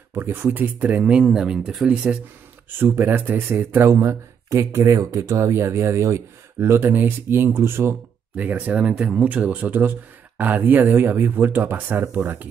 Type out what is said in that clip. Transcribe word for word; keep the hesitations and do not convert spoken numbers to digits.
Porque fuisteis tremendamente felices, superaste ese trauma que creo que todavía a día de hoy lo tenéis y incluso, desgraciadamente, muchos de vosotros a día de hoy habéis vuelto a pasar por aquí.